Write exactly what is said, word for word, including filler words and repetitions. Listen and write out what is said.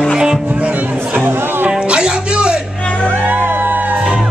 Better. How y'all doing?